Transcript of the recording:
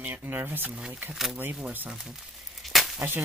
Nervous I'm gonna cut the label or something. I shouldn't.